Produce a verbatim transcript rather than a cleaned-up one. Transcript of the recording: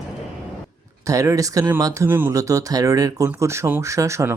Thyroid স্ক্যানের মাধ্যমে মূলত থাইরয়েডের কোন কোন সমস্যা শনাক্ত।